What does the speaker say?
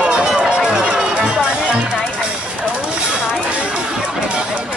I need to sleep on it tonight. I'm so tired.